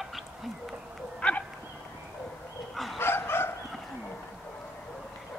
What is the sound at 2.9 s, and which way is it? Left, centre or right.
Dog, left.